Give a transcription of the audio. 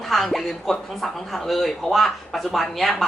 ทางอย่าลืมกดทั้ง3ช่องทางเลย เพราะว่าปัจจุบันเนี้ย